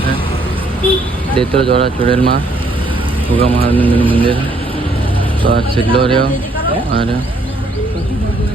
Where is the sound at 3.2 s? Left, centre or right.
Centre.